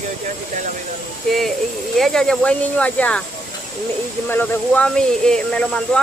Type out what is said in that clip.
Y ella llevó al niño allá y me lo dejó a mí, me lo mandó a